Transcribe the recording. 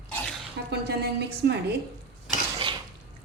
ಹಾಕ್ಕೊಂಡು ಚೆನ್ನಾಗಿ ಮಿಕ್ಸ್ ಮಾಡಿ.